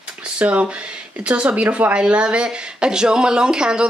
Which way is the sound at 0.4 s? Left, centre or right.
Right.